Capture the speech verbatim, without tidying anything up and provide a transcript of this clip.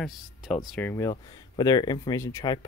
Tilt steering wheel, weather information track.